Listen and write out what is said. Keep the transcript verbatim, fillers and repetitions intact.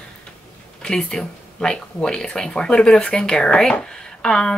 Please do. Like, what are you guys waiting for? A little bit of skincare, right? Um,